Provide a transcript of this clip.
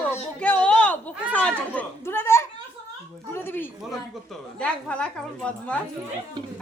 বকে, ও বকে সাহায্য করছে। দূরে দে, দূরে দিবি। বলো কি করতে হবে? দেখ ভালা কেমন বদমাশ।